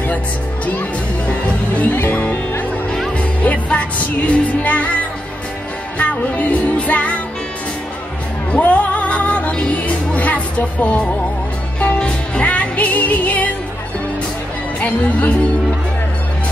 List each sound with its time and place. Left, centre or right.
1.8 s music: left
3.2 s music: left
5.9 s music: left
8.5 s music: left
14.8 s speech: left